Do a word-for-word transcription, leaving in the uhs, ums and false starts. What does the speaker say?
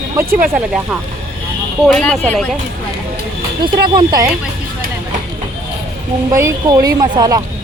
मच्छी मसाला द्या. हां, कोळी मसाला आहे काय? दुसरा कोणता आहे? मुंबई कोळी मसाला.